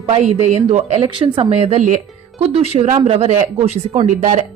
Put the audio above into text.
ಇದೆ ಎಂದು ಎಲೆಕ್ಷನ್ ಸಮಯದಲ್ಲಿ ಖುದ್ದು ಶಿವರಾಮ್ ರವರೇ ಘೋಷಿಸಿಕೊಂಡಿದ್ದಾರೆ.